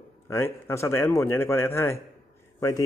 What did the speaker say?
Đấy, làm sao từ S1 nháy được qua S2? Vậy thì.